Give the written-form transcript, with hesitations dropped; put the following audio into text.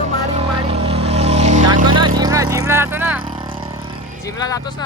जातो ना जिमला, जिमला जातो ना, जिमला जातोस ना.